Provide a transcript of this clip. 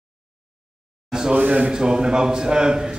Story that I'll be talking about.